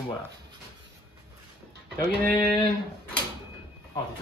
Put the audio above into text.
뭐야? 여기는.